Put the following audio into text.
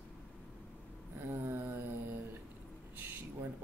She went.